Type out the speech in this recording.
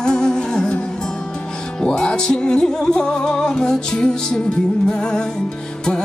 Watching him hold what used to be mine.